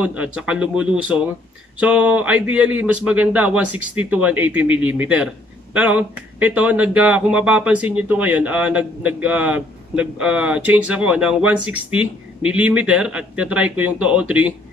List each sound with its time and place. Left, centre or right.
0.0 s speech: centre